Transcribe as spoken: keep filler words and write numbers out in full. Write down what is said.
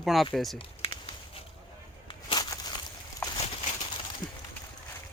પણ આપે છે.